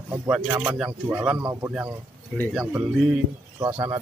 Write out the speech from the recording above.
Membuat nyaman yang jualan maupun yang beli, suasana.